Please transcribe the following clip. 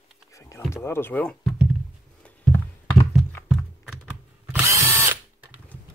If I can get onto that as well.